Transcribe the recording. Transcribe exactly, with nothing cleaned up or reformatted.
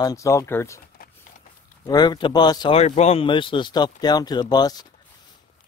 Dog turds. We're over at the bus. I already brought most of the stuff down to the bus.